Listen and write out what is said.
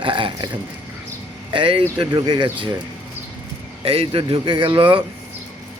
এখন এই তো ঢুকে গেছে, এই তো ঢুকে গেল।